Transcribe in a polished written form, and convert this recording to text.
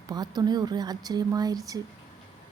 பார்த்தோன்னே ஒரு ஆச்சரியமாயிருச்சு.